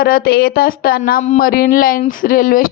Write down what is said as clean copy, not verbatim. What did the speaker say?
परत येत असताना marine lines railway.